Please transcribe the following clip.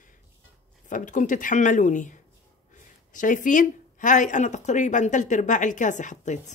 فبدكم تتحملوني. شايفين هاي أنا تقريبا 3/4 الكاسة حطيت.